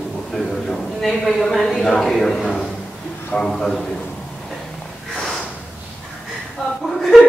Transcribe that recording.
अपने घर जाओ। नहीं भैया, मैं नहीं जाके अपना काम काज देखो। आपको।